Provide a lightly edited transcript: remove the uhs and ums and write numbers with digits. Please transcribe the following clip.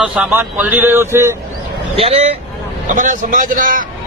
સામાન પલળી રહ્યો છે, ત્યારે અમારા સમાજના.